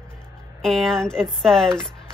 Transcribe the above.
And it says,